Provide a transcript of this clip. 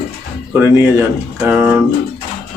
করে নিয়ে যান, কারণ।